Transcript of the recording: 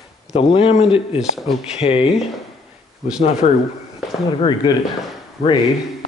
The laminate is okay. It was not a very good grade.